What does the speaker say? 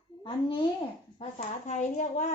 อันนี้ภาษาไทยเรียกว่า